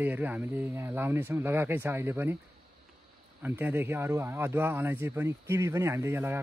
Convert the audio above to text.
हामीले यहाँ लाउनेछौँ, लगाएकै छ अहिले पनि। अनि त्यहाँदेखि अरू अदुवा, अलैँची पनि, किवी पनि हामीले यहाँ लगाएको।